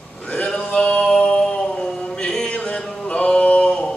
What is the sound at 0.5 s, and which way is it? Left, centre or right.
Music, centre.